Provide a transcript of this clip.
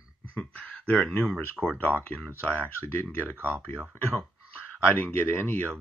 There are numerous court documents I actually didn't get a copy of. I didn't get any of